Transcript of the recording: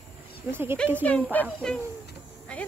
Masakit kasi yung paa ko.